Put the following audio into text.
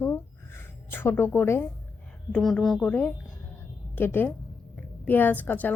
ছোট করে ডুমো ডুমো করে কেটে পেঁয়াজ, কাঁচা।